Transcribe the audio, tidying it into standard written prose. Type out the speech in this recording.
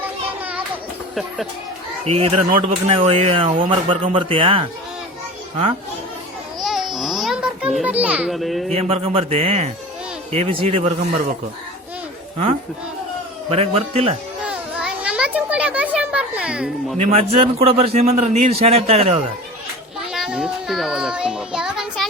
ಈಗ ಇದ್ರ ನೋಟ್ಬುಕ್ನಾಗ ಹೋಮ್ವರ್ಕ್ ಬರ್ಕೊಂಬರ್ತೀಯಾ? ಹಾ? ಏನ್ ಬರ್ಕೊಂಬರ್ಲ? ಏನ್ ಬರ್ಕೊಂಬರ್ತಿ? ABCD ಬರ್ಕೊಂಬರ್ಬೇಕು. ಹಾ, ಬರ್ಯಕ್ ಬರ್ತಿಲ್ಲ? ನಮ್ಮ ಅಜ್ಜನ್ ಕೂಡ ಬರ್ಸ್ಕೊಂಬರ್ತ. ನಿಮ್ಮ ಅಜ್ಜನ್ ಕೂಡ ಬರ್ಸಿ ಅಂದ್ರೆ ನೀನ್ ಶಾಣೆ ಆಗದೆ ಅವಾಗ. ನಾನು ಯಾವಾಗ.